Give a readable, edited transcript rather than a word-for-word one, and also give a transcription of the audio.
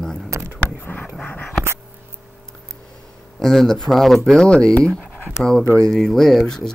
$925. And then the probability that he lives is